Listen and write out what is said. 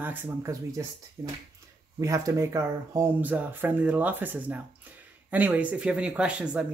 Maximum because we just, you know, we have to make our homes friendly little offices now. Anyways, if you have any questions, let me